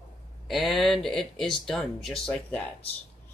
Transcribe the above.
And it is done, just like that.